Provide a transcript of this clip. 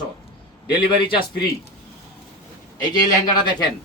Delivery charge free. এই যে লেহেঙ্গাটা দেখেন।